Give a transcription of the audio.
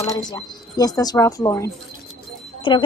Ya. Y esta es Ralph Lauren. Creo que